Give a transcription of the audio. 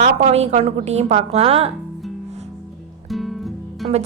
பாப்பாவையும் கண்ணுக்குட்டியும் பார்க்கலாம். நம்ம.